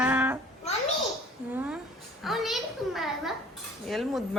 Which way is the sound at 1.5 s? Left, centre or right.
Centre.